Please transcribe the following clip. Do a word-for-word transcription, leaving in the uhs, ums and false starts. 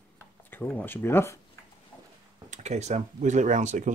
Cool, that should be enough. Okay, Sam, whizzle it round so it comes.